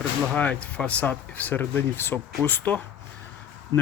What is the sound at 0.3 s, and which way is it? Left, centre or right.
Speech, centre.